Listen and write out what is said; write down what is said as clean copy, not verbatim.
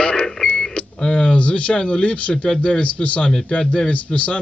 Звичайно, ліпше 5-9 з плюсами. 5-9 з плюсами.